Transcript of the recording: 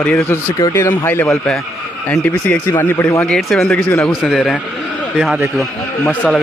और ये देखो सिक्योरिटी एकदम हाई लेवल पे है। NTPC की एक चीज़ माननी पड़ी, वहाँ गेट से अंदर किसी को ना घुसने दे रहे हैं। तो यहाँ देख लो मस्त वाला।